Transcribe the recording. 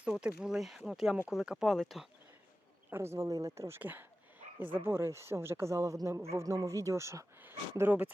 Соти були, ну, от яму коли копали, то розвалили трошки і забори, і все, вже казала в одному відео, що доробиться.